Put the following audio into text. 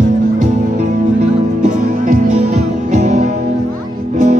(no speech)